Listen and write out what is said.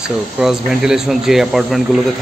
So cross ventilation যে অ্যাপার্টমেন্টগুলোতে।